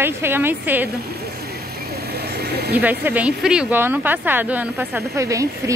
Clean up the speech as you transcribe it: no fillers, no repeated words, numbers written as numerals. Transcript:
Vai chegar mais cedo. E vai ser bem frio, igual ano passado. O ano passado foi bem frio.